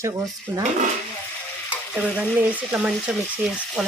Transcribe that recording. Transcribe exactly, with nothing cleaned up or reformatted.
కోసుకున్నా. ఇవన్నీ వేసి ఇట్లా మంచిగా మిక్సీ చేసుకోవాలి.